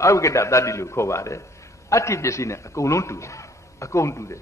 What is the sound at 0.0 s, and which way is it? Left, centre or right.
A man's voice, left.